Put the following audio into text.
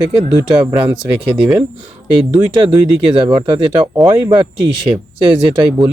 থেকে দুইটা ব্রাঞ্চ রেখে দিবেন। এই দুইটা দুই দিকে যাবে, অর্থাৎ এটা ওয়াই বা টি শেপ যেটাই বলি।